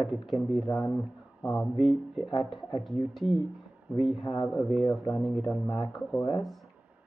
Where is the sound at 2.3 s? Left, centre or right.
Left.